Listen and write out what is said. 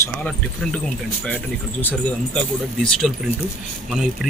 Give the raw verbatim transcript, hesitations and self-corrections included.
చాలా డిఫరెంట్గా ఉంటాయండి ప్యాటర్న్. ఇక్కడ చూసారు కదా, అంతా కూడా డిజిటల్ ప్రింట్. మనం ఈ ప్రింట్.